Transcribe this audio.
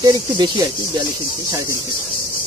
এর একটু বেশি আর কি, 42 ইঞ্চি, 3.5 ফিট।